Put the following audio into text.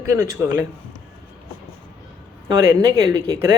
இருக்குன்னு வச்சுக்கோங்களேன். அவர் என்ன கேள்வி கேட்குறார்?